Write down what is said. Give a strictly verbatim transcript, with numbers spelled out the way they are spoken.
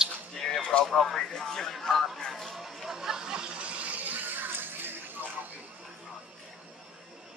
ជាប្រុសប្រុសពេក។